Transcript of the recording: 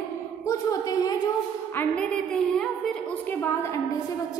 कुछ होते हैं जो अंडे देते हैं और फिर उसके बाद अंडे से बच्चे।